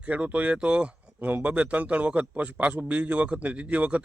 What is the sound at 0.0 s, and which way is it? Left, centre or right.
Speech, right.